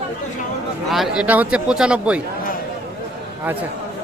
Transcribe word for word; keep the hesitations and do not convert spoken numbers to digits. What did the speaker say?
আর এটা হচ্ছে পঁচানব্বই। আচ্ছা।